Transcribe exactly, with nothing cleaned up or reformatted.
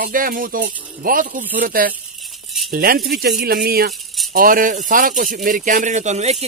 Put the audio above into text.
چوگا ہے منہ توں، بہت خوبصورت ہے، لینتھ وی چنگی لمی آ اور سارا کجھ میرے کیمرے نے تہانوں اک۔